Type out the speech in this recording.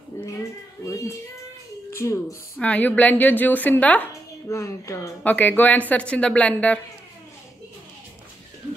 With juice. You blend your juice in the blender. Okay, go and search in the blender.